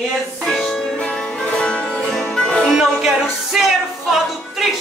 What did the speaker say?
Existe. Não quero ser fado triste.